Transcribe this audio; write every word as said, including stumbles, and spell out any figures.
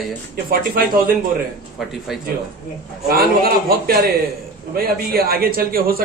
ये forty five thousand बोल रहे हैं। Forty five thousand. कान वगैरह बहुत प्यारे है भाई, अभी आगे चल के हो सकता।